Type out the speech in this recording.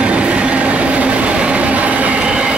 (no speech)